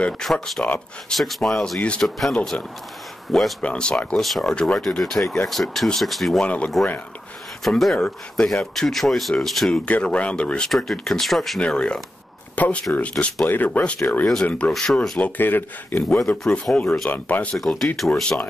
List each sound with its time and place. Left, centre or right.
0.2 s speech: centre
2.5 s speech: centre
3.3 s speech: centre
6.4 s speech: centre
7.8 s speech: centre
9.8 s speech: centre
11.6 s speech: centre
14.7 s speech: centre
15.1 s speech: left
16.3 s speech: centre
17.1 s speech: left
17.6 s speech: centre